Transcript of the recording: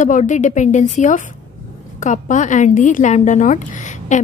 About the dependency of kappa and the lambda naught m.